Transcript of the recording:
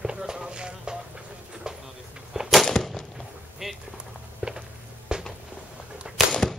No, there's no time. Hit.